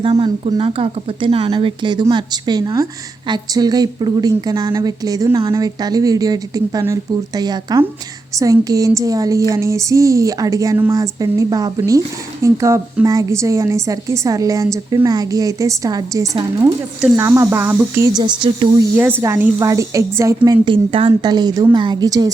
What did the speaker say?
అనుకున్నా, కాకపోతే నానబెట్టలేదు, మర్చిపోయినా. యాక్చువల్గా ఇప్పుడు కూడా ఇంకా నానబెట్టలేదు, నానబెట్టాలి వీడియో ఎడిటింగ్ పనులు పూర్తయ్యాక. సో ఇంకేం చేయాలి అనేసి అడిగాను మా హస్బెండ్ని, బాబుని. ఇంకా మ్యాగీ చేయి అనేసరికి సర్లే అని చెప్పి మ్యాగీ అయితే స్టార్ట్ చేశాను. చెప్తున్నా, మా బాబుకి జస్ట్ 2 ఇయర్స్ కానీ వాడి ఎగ్జైట్మెంట్ ఇంత అంత లేదు. మ్యాగీ.